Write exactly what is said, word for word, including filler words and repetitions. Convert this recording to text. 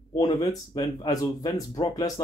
Ohne Witz, wenn, also wenn es Brock Lesnar